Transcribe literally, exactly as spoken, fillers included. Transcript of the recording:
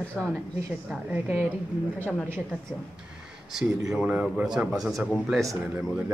Persone ricetta- eh, che facevano ricettazione. Sì, diciamo un'operazione abbastanza complessa nelle modalità.